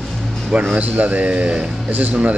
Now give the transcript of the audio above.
Bueno, esa es una.